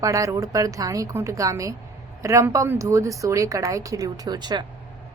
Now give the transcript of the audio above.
પાડા રોડ પર ધાણીખૂંટ ગામે રમપમ ધોધ સોળે કળાએ ખીલી ઉઠ્યો છે.